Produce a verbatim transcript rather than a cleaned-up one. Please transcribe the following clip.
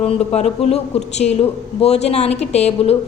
రెండు పరుపులు, కుర్చీలు, భోజనానికి టేబులు.